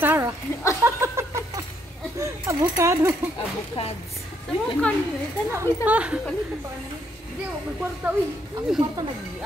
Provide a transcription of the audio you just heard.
Sarah. Avocado. Avocados. Hindi, ako kwarta, uy. Ang kwarta nag.